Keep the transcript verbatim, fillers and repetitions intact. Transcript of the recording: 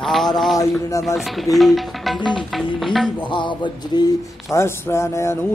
নারায়ণ নমস্তুতে। কিরীটিনী মহাবজ্রে সহস্রনয়নো।